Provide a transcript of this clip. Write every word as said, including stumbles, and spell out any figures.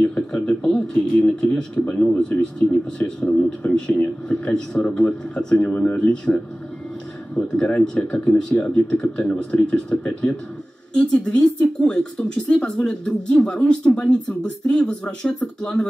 Ехать к каждой палате и на тележке больного завести непосредственно внутрь помещения. Качество работ оцениваю на отлично. Вот, гарантия, как и на все объекты капитального строительства, пять лет. Эти двести коек в том числе позволят другим воронежским больницам быстрее возвращаться к плановой.